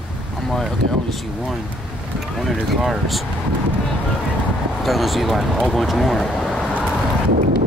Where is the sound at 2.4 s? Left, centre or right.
Centre.